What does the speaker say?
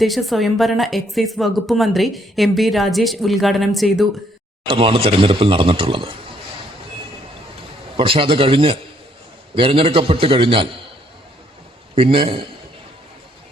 തദ്ദേശ സ്വയംഭരണ എക്സൈസ് വകുപ്പ് മന്ത്രി MB Rajesh ഉദ്ഘാടനം ചെയ്തു. മാണ് തെരഞ്ഞെടുപ്പിൽ നടന്നിട്ടുള്ളത്. പക്ഷെ അത് കഴിഞ്ഞ് തിരഞ്ഞെടുക്കപ്പെട്ട് കഴിഞ്ഞാൽ പിന്നെ